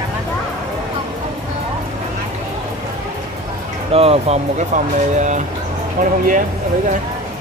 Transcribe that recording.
Rồi phòng, một cái phòng này, phòng này phòng gì em? Thử coi.